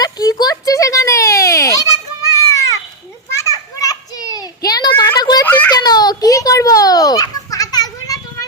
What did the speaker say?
কি করছিস এখানে? কেন পাতা কুড়াচ্ছিস কেন? কি করব? পাতাগুলো।